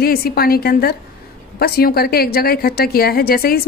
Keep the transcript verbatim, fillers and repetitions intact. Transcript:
इसी पानी के अंदर बस यूं करके एक जगह इकट्ठा किया है। जैसे ही।